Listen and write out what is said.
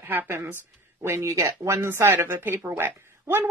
Happens when you get one side of the paper wet. One